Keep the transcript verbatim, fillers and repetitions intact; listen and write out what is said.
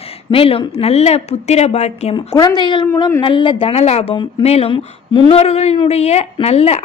மேலும் நல்ல புத்திர பாக்கியம், குழந்தைகள் மூலம் நல்ல தனலாபம், மேலும் முன்னோர்களினுடைய நல்ல.